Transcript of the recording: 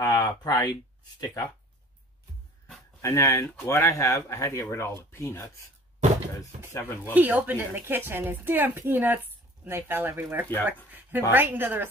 Pride sticker. And then what I have, I had to get rid of all the peanuts because Seven loves He opened it in the kitchen. It's damn peanuts. And they fell everywhere. Yeah. Right into the